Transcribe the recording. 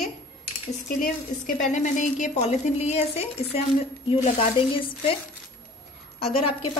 इसके लिए इसके पहले मैंने एक ये पॉलीथीन ली है ऐसे, इसे हम यूँ लगा देंगे इस पर। अगर आपके पास